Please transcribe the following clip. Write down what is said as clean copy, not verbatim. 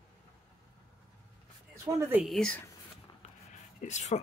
It's one of these. It's